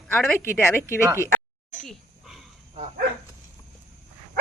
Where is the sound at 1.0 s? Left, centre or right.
Centre.